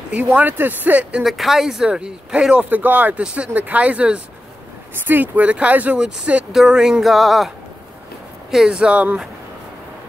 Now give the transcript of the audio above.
He wanted to sit in the Kaiser. He paid off the guard to sit in the Kaiser's seat where the Kaiser would sit during his